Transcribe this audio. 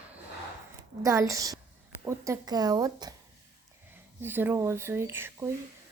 Дальше. Отаке от з розочкою.